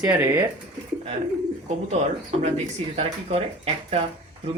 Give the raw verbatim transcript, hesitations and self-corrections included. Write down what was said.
কবুতর আমরা দেখছি যে তারা কি করে, একটা।